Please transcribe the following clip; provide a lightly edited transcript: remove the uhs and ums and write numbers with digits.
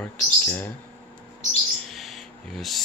Okay. You.